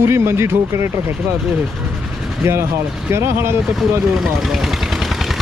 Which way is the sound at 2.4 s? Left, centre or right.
Right.